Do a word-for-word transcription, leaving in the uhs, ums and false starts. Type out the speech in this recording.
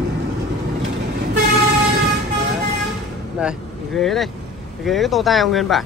Đấy. Đây, ghế đây, ghế cái Toyota nguyên bản.